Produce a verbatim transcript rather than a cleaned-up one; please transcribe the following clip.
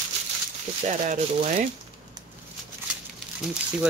Get that out of the way. Let's see what